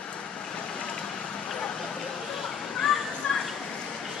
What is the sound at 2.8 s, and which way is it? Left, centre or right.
Children playing, centre.